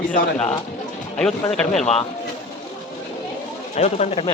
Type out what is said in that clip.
50 ರೂಪಾಯಿ ಅಂದರೆ ಕಡಿಮೆ ಅಲ್ವಾ? 50 ರೂಪಾಯಿ ಅಂದರೆ ಕಡಿಮೆ.